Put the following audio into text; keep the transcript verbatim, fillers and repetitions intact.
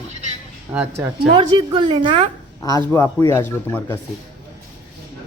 আচ্ছা আচ্ছা। মসজিদ করলি না? আসবো আপুই, আসবো তোমার কাছে।